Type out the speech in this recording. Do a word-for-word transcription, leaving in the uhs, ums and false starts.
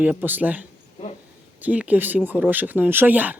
После. Тільки всім хороших новин. Що, Яр?